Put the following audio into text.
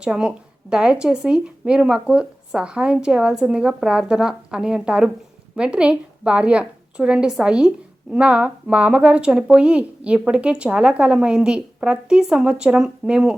వచ్చాము, దయచేసి మీరు మాకు సహాయం చేయవలసిందిగా ప్రార్థన అని అంటారు. వెంటనే భార్య, చూడండి సాయి, మా మామగారు చనిపోయి ఇప్పటికే చాలా కాలం అయింది. ప్రతి సంవత్సరం మేము